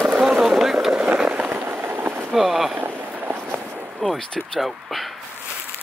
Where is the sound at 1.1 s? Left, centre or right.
Centre.